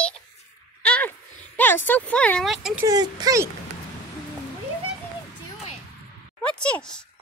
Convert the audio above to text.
Ah, that was so fun. I went into the pipe. What are you guys even doing? What's this?